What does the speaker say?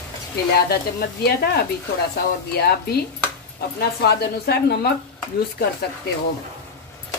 पहले आधा चम्मच दिया था, अभी थोड़ा सा और दिया। आप भी अपना स्वाद अनुसार नमक यूज कर सकते हो।